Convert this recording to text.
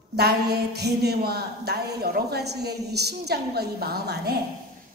나의 대뇌와 나의 여러 가지의 이 심장과 이 마음 안에.